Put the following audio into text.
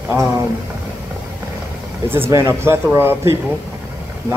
It's just been a plethora of people.